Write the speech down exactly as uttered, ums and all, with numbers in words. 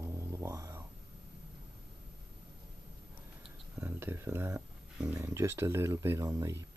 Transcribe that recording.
All the while. That'll do for that. And then just a little bit on the